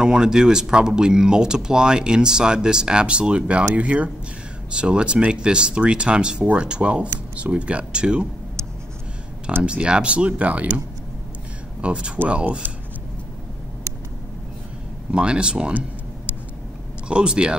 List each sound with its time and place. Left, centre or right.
0.0 s speech: centre
9.6 s speech: right
11.8 s speech: right
12.6 s a sound: right
15.1 s speech: centre
17.1 s speech: centre